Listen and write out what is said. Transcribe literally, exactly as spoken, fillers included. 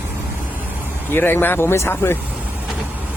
กี่แรงมาผมไม่ทราบเลย